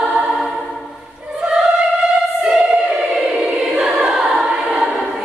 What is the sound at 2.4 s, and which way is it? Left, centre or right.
Choir, centre.